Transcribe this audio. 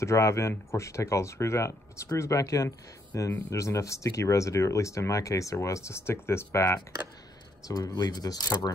The drive in, of course you take all the screws out, put screws back in, then there's enough sticky residue, or at least in my case there was, to stick this back. So we leave this cover.